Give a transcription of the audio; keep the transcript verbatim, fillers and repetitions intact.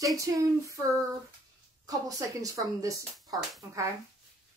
Stay tuned for a couple seconds from this part, okay?